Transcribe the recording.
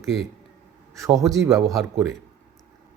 সহজেই ব্যবহার করে।